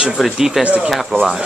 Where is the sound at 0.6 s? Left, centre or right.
Right.